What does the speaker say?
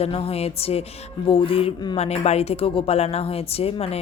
হয়েছে, বৌদির মানে বাড়ি থেকেও গোপাল আনা হয়েছে, মানে।